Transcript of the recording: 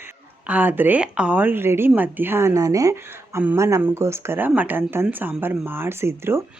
ಆದರೆ ಆಲ್ರೆಡಿ ಮಧ್ಯಾಹ್ನನೇ ಅಮ್ಮ ನಮಗೋಸ್ಕರ ಮಟನ್ ತಂದು ಸಾಂಬಾರು ಮಾಡಿಸಿದ್ರು.